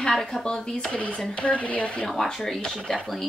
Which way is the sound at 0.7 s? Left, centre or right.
Left.